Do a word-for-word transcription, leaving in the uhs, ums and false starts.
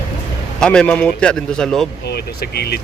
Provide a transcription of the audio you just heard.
Ah, may mamutya din to sa loob. Oo, ito sa gilid.